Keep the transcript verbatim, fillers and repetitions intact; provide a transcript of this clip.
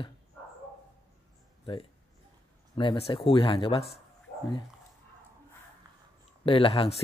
Đấy. Hôm nay mình sẽ khui hàng cho bác. Đây là hàng.